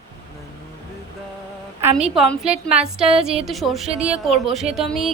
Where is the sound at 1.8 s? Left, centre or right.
Centre.